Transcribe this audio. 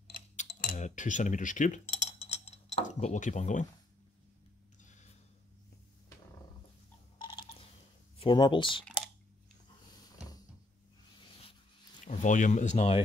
2 centimeters cubed, but we'll keep on going. 4 marbles. Our volume is now